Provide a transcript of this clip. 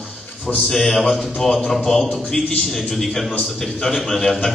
forse a volte un po' troppo autocritici nel giudicare il nostro territorio, ma in realtà.